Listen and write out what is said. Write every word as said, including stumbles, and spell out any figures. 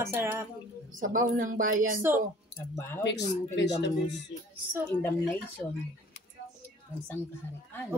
Sarap. Sabaw ng bayan Soup. to. Mixed Sabaw ng Kingdom, vegetable soup. Kingdom Nation. Bansang kaharian.